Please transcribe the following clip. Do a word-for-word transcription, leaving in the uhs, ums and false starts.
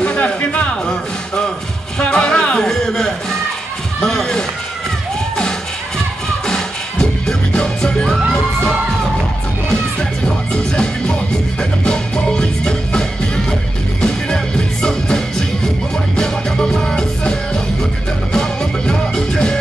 Выхода в финал. Второй раунд.